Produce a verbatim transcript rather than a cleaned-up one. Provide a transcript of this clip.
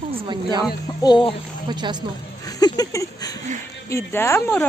Звання. Да. О, Почесно. Ідемо.